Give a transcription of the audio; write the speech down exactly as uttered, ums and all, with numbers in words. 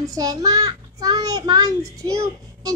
Said, "My Sonic, mine's too." And